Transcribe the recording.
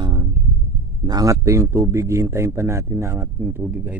Naangat pa yung tubig, hihintayin pa natin naangat yung tubig.